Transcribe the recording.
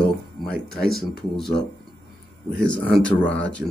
Mike Tyson pulls up with his entourage and